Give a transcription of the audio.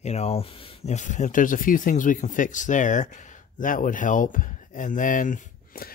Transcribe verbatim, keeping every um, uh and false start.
You know, if, if there's a few things we can fix there, that would help. And then